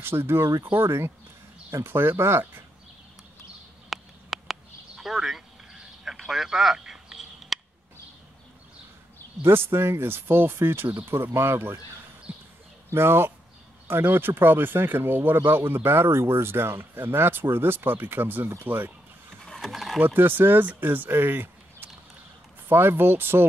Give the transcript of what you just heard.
Actually do a recording and play it back. Recording and play it back. This thing is full featured, to put it mildly. Now, I know what you're probably thinking, well, what about when the battery wears down? And that's where this puppy comes into play. What this is, is a 5-volt solar.